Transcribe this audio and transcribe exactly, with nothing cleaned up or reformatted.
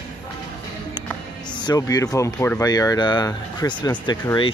So beautiful in Puerto Vallarta. Christmas decoration.